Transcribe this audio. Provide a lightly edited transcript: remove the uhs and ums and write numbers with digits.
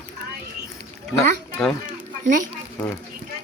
Na, Ha? Oh. Ini?